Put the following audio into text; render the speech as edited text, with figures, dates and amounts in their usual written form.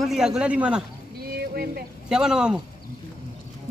Kuliah di mana? Di UMB. Siapa namamu?